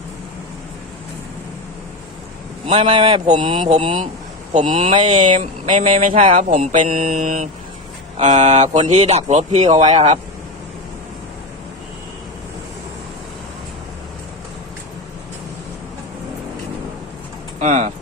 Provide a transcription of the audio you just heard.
ไม่ ผมไม่ใช่ครับ ผมเป็น คนที่ดักรถพี่เขาไว้อะครับ อ่า